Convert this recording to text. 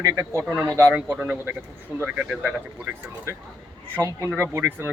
একটা কটনের মধ্যে, আরং কটনের মধ্যে একটা খুব সুন্দর একটা ড্রেস দেখাচ্ছে বুটিক্সের মধ্যে, সম্পূর্ণটা বুটিক্সের।